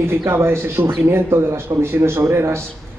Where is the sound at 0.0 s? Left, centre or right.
Right.